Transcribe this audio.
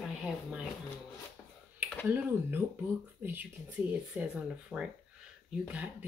I have my a little notebook. As you can see, it says on the front, you got